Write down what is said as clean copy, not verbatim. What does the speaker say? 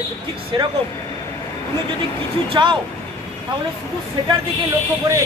ঠিক সেরকম তুমি যদি কিছু চাও তাহলে শুধু সেটার দিকে লক্ষ্য করে।